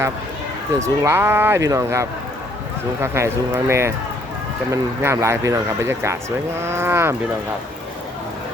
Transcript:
ครับขึ้นสูงหลายพี่น้องครับ สูงข้างไข่สูงข้างแน่ จะมันงามหลายพี่น้องครับบรรยากาศสวยงามพี่น้องครับ